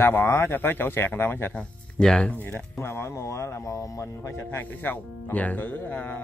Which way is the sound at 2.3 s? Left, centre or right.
Left.